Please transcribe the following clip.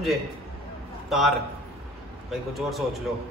मुझे तार कहीं कुछ और सोच लो।